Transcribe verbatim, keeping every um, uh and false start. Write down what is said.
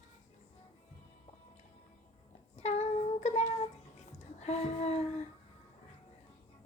Ciao, good night.